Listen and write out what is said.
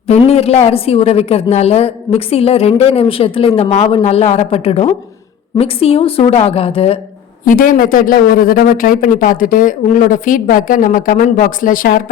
வெந்நீரில் அரிசி ஊற வைக்கிறதுனால மிக்சியில் 2 நிமிஷத்தில் இந்த மாவு நல்லா அரைப்பட்டுடும். மிக்சியும் சூடாகாது. இதே மெத்தடில் ஒரு தடவை ட்ரை பண்ணி பார்த்துட்டு உங்களோட ஃபீட்பேக்கை நம்ம கமெண்ட் பாக்ஸில் ஷேர்.